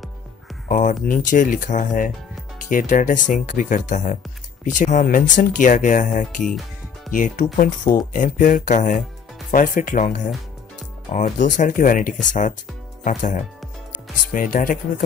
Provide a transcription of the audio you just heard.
और नीचे लिखा है कि ये डाटा सिंक भी करता है। पीछे हाँ मेंशन किया गया है कि ये 2.4 एम्पियर का है, 5 फीट लॉन्ग है और 2 साल की वारंटी के साथ आता है। इसमें डाटा केबल का।